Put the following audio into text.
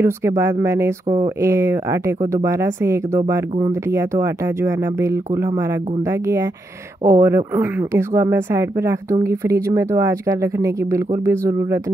फिर उसके बाद मैंने इसको आटे को दोबारा से एक दो बार गूंद लिया, तो आटा जो है ना बिल्कुल हमारा गूंदा गया है। और इसको अब मैं साइड पर रख दूँगी। फ्रिज में तो आजकल रखने की बिल्कुल भी ज़रूरत।